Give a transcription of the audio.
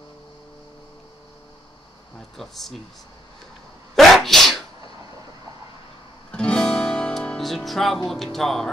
I've got to sneeze. Is a travel guitar.